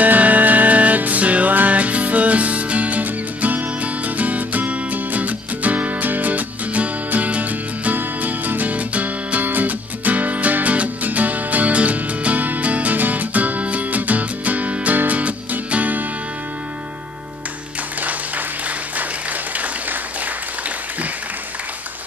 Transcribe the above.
To act first.